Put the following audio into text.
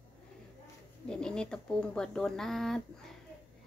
Dan ini tepung buat donat.